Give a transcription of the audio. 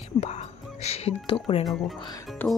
বা সিদ্ধ করে নেবো। তো।